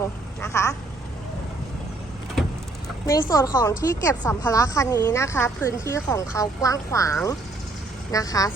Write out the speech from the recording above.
นะคะ ในส่วนของที่เก็บสัมภาระคันนี้นะคะ พื้นที่ของเขากว้างขวาง นะคะ